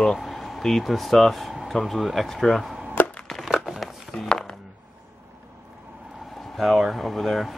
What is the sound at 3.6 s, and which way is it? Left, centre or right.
Chopping, centre.